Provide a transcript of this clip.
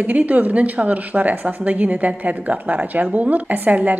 Müstəqillik dövrünün çağırışları əsasında yenidən tədqiqatlara cəlb olunur. Əsərləri.